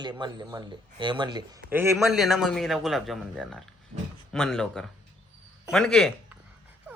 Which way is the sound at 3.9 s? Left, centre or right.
Right.